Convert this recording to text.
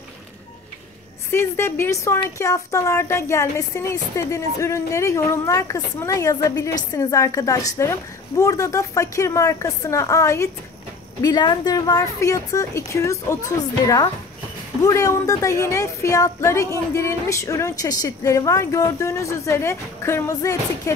Siz de bir sonraki haftalarda gelmesini istediğiniz ürünleri yorumlar kısmına yazabilirsiniz arkadaşlarım. Burada da Fakir markasına ait blender var. Fiyatı 230 lira. Bu reyonda da yine fiyatları indirilmiş ürün çeşitleri var. Gördüğünüz üzere kırmızı etiket.